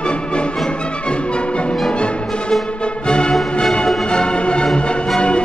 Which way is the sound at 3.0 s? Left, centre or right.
Left.